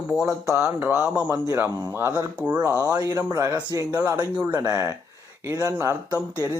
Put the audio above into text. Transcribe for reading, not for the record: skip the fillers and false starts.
போலத்தான் ராம மந்திரம். அதற்குள் 1000 ரகசியங்கள் அடங்கியுள்ளன. இதன் அர்த்தம்.